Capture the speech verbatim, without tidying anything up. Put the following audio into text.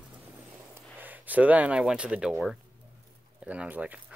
So then I went to the door, and then I was like,